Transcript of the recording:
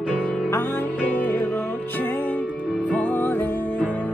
I hear a chain falling.